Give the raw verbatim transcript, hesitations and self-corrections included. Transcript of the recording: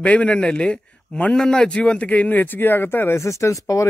ಬೇವಿನ ಎಣ್ಣೆಯಲ್ಲಿ ಮಣ್ಣನ್ನ ಜೀವಂತಿಕೆ ಇನ್ನೂ ಹೆಚ್ಚಿಗೆ ಆಗುತ್ತೆ, ರೆಸಿಸ್ಟೆನ್ಸ್ ಪವರ್.